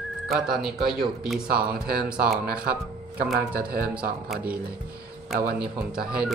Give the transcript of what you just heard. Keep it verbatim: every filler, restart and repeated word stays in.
ก็ตอนนี้ก็อยู่ปี สอง เทอม สอง นะครับกำลังจะเทอม สอง พอดีเลย แล้ววันนี้ผมจะให้ดู